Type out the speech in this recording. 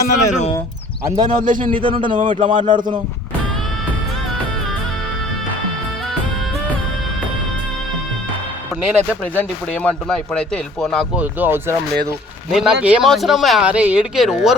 నేను అందరిని వదిలేసి నీతో ఉంటే నువ్వు ఎట్లా మాట్లాడుతున్నావు? ఇప్పుడు నేనైతే ప్రెసెంట్ ఇప్పుడు ఏమంటున్నా, ఇప్పుడైతే వెళ్ళిపో, నాకు వద్దు, అవసరం లేదు. నేను నాకు ఏం అవసరం? అరే ఏడికే ఎవరు.